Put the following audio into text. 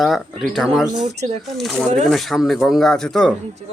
রিঠা মাছ। নড়ছে দেখো, নিচে। আমাদের এখানে সামনে গঙ্গা আছে তো।